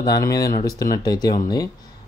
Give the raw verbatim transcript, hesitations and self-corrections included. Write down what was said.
దాని మీద నడుస్తున్నట్టయితే ఉంది.